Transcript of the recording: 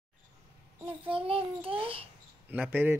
నీ పేరేంటి? నా పేరు.